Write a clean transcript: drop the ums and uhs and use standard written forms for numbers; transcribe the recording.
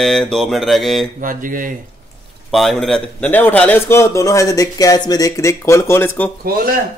2 minute रह गए। बज गए। 5 मिनट रहते। नन्हे उठा ले उसको, दोनों हाथ से देख क्या है इसमें, देख देख, खोल खोल इसको। खोल।